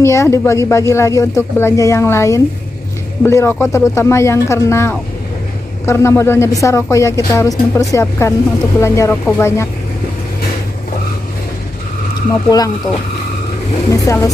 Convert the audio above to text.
Ya, dibagi-bagi lagi untuk belanja yang lain. Beli rokok terutama yang karena modalnya besar rokok ya, kita harus mempersiapkan untuk belanja rokok banyak. Mau pulang tuh. Ini sales.